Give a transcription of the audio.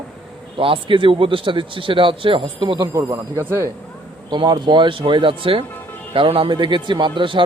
তো আজকে যে উপদেশটা দিচ্ছি সেটা হচ্ছে হস্তমৈথুন করবে না, ঠিক আছে? তোমার বয়স হয়ে যাচ্ছে, কারণ আমি দেখেছি মাদ্রাসার।